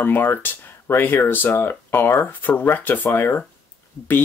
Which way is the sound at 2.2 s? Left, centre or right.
Left.